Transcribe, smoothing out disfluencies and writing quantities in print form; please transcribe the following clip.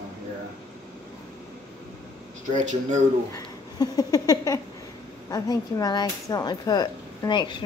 Here. Stretch your noodle. I think you might accidentally put an extra.